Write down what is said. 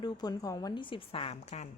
ดูผลของวันที่ 13 กัน